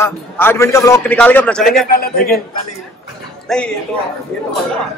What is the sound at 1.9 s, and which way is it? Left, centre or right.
Speech, left.